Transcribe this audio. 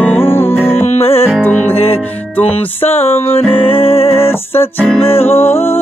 मैं तुम्हें, तुम सामने सच में हो।